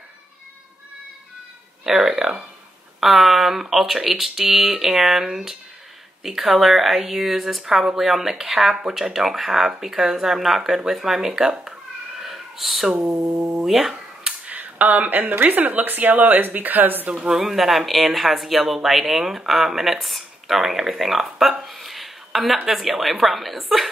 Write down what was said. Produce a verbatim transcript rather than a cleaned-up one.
There we go. Um, Ultra H D, and the color I use is probably on the cap, which I don't have because I'm not good with my makeup. So yeah. Um, and the reason it looks yellow is because the room that I'm in has yellow lighting, um, and it's throwing everything off. But I'm not this yellow, I promise.